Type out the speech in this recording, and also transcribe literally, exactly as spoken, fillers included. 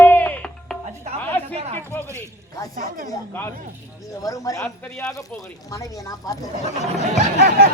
காசிக்கு போகிறேன். காசி யாத்திரையா? காசிக்கு. நீங்க வரும் வரை யாத்திரையாக போகிறேன். மனைவியை நான் பார்த்துக்கிறேன்.